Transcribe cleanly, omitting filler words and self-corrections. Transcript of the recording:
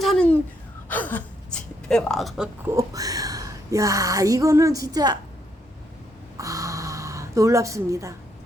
사는 집에 와갖고, 야, 이거는 진짜 놀랍습니다.